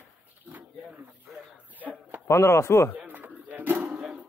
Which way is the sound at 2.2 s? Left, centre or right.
Left.